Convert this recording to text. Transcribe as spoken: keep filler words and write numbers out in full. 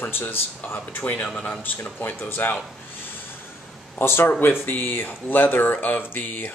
Differences uh, between them, and I'm just going to point those out. I'll start with the leather of the